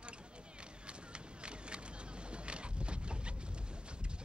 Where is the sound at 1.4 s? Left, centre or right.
Right.